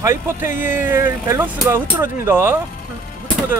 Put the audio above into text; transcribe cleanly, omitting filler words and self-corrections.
바이퍼테일 밸런스가 흐트러집니다. 흐트러져요.